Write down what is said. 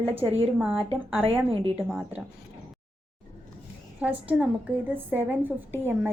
ചെറിയൊരു മാറ്റം അറിയാൻ വേണ്ടിയിട്ട് മാത്രം. ഫസ്റ്റ് നമുക്ക് ഇത് 750 ml.